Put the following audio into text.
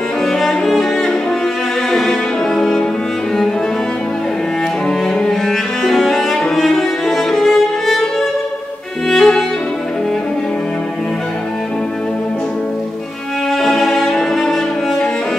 (no speech)